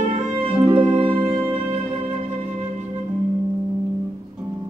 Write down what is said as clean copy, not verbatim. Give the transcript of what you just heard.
(no speech)